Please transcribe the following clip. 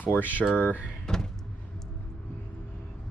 For sure.